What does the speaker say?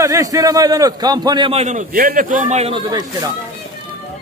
5 lira maydanoz, kampanya maydanoz. Yerli tohum maydanozu 5 lira.